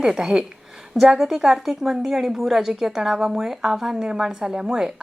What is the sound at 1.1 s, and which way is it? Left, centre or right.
A woman's voice, centre.